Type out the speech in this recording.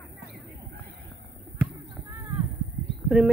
Primero.